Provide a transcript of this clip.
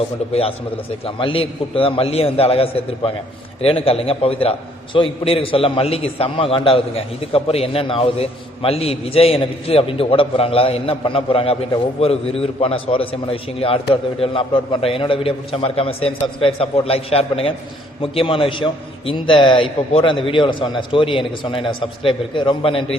கொண்டு போய் ஆசிரமத்தில் சேர்க்கலாம். மல்லியை கூப்பிட்டு தான் மல்லியை வந்து அழகாக சேர்த்துருப்பாங்க. ரேணுகா இல்லைங்க, பவித்ரா. ஸோ இப்படி இருக்க சொல்ல மல்லிக்கு செம்ம காண்டாகுதுங்க. இதுக்கப்புறம் என்னென்ன ஆகுது, மல்லி விஜய் என்னை விற்று அப்படின்ட்டு ஓட போகிறாங்களா, என்ன பண்ண போகிறாங்க அப்படின்ற ஒவ்வொரு விறுவிறுப்பான சுவாரஸ்யமான விஷயங்களையும் அடுத்த அடுத்த வீடியோவில் நான் அப்லோட் பண்ணுறேன். என்னோட வீடியோ பிடிச்ச மறக்காம same subscribe, support, like, share பண்ணுங்கள். முக்கியமான விஷயம், இந்த இப்போ போடுற அந்த வீடியோவில் சொன்ன ஸ்டோரி எனக்கு சொன்ன என்ன சப்ஸ்கிரைபருக்கு ரொம்ப நன்றி.